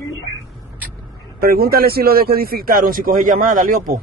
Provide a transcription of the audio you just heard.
Pregúntale si lo decodificaron, si coge llamada, Leopo.